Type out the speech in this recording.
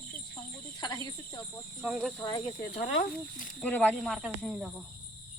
সঙ্গতি ছাড়াই গেছে চপট। সঙ্গ ছড়াই গেছে, ধরো করে বাড়ি মার কাছে শুনে দেখো।